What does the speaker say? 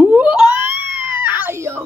Ai,